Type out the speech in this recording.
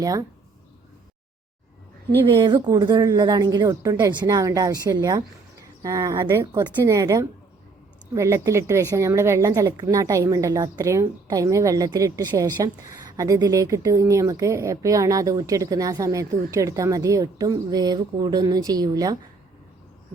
ഇനി വേവ് കൂടുതലുള്ളതാണെങ്കിൽ ഒട്ടും ടെൻഷൻ ആവേണ്ട ആവശ്യമില്ല. അത് കുറച്ച് നേരം വെള്ളത്തിലിട്ട് ശേഷം, നമ്മൾ വെള്ളം തിളക്കുന്ന ആ ടൈമുണ്ടല്ലോ, അത്രയും ടൈം വെള്ളത്തിലിട്ട് ശേഷം അത് ഇതിലേക്കിട്ട് ഇനി നമുക്ക് എപ്പോഴാണോ അത് ഊറ്റിയെടുക്കുന്നത് ആ സമയത്ത് ഊറ്റിയെടുത്താൽ മതി. ഒട്ടും വേവ് കൂടുകയൊന്നും ചെയ്യൂല.